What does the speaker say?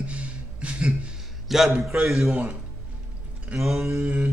That'd be crazy, won't it?